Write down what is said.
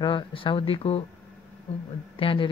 र साउदीको त्यहाँनिर।